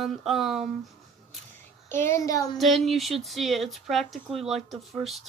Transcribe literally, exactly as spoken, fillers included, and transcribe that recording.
And, um, And, um, then you should see it. It's practically like the first.